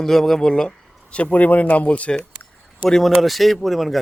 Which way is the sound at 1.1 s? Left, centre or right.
Left.